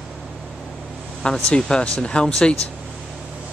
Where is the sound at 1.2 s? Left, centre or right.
Centre.